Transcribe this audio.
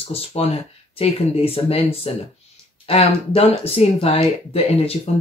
Gespannen tegen deze mensen. Dan zien wij de energie van